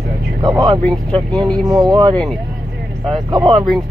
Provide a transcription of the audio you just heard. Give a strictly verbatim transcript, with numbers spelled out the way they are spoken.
Come on, Brinks truck, you need more water in it. Alright, come on, Brinks.